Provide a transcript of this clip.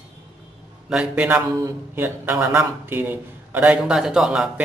Đây, P5 hiện đang là 5 thì ở đây chúng ta sẽ chọn là.